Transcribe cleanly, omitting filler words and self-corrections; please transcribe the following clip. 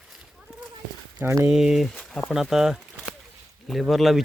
आणि आपण आता लेबरला.